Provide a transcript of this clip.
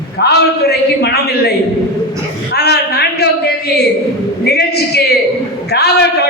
காவல்துறைக்கு மனம் இல்லை. ஆனால் 4ஆம் தேதி நிகழ்ச்சிக்கு காவல்.